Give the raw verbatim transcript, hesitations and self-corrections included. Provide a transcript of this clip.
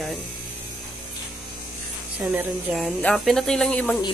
So, meron dyan. Uh, pinatay lang yung ibang ilaw.